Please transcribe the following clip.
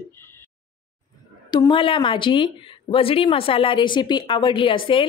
तुम्हाला माझी वजडी मसाला रेसिपी आवडली असेल.